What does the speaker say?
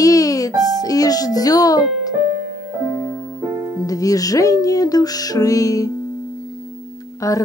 И ждет движение души.